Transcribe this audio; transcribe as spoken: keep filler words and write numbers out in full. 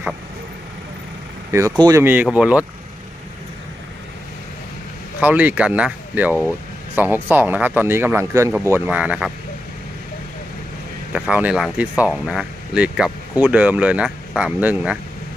ครับ เดี๋ยวสักครู่จะมีขบวนรถ เข้าลีกกันนะ เดี๋ยว สองหกสอง นะครับ ตอนนี้กำลังเคลื่อนขบวนมานะครับ จะเข้าในรางที่ สอง นะหลีกกับคู่เดิมเลยนะ สามหนึ่ง นะ